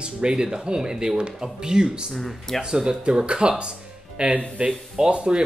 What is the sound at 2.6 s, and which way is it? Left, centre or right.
Speech, centre.